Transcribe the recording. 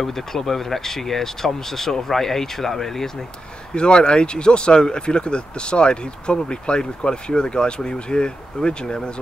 With the club over the next few years. Tom's the sort of right age for that, really, isn't he? He's the right age. He's also, if you look at the side, he's probably played with quite a few of the guys when he was here originally. I mean, there's